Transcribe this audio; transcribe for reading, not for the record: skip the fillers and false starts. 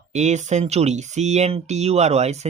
A century, CNTURY।